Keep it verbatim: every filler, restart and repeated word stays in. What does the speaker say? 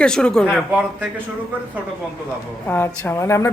শুরু করবো। হ্যাঁ, বড় থেকে শুরু করে ছোট পর্যন্ত যাবো। আচ্ছা, মানে আমরা।